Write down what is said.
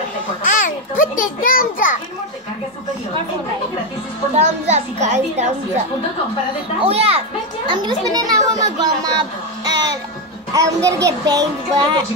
And put the thumbs up. Thumbs up, guys, thumbs up. Oh yeah, I'm gonna spend the night with my grandma, and I'm gonna get bangs, but